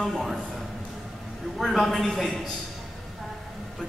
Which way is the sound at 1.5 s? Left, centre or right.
Centre.